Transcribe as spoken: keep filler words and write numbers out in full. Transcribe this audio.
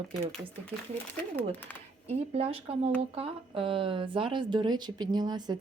Копійок. Ось такі хлібці були. І пляшка молока. Е, зараз, до речі, піднялася.